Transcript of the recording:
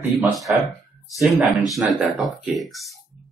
T must have same dimension as that of Kx.